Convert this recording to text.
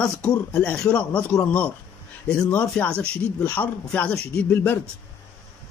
نذكر الآخرة ونذكر النار، لأن النار فيها عذاب شديد بالحر وفيها عذاب شديد بالبرد.